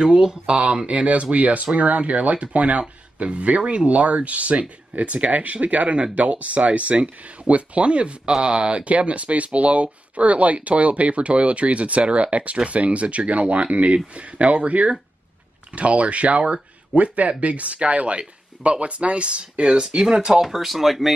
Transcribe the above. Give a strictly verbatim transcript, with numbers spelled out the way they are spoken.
Dual, um, and as we uh, swing around here, I'd like to point out the very large sink. It's actually got an adult size sink with plenty of uh, cabinet space below for like toilet paper, toiletries, et cetera, extra things that you're gonna want and need. Now over here, taller shower with that big skylight. But what's nice is even a tall person like me,